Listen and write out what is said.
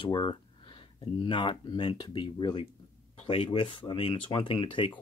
Were not meant to be really played with. I mean, it's one thing to take